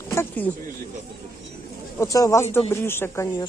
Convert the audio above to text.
Такі. Оце у вас добріше, звісно.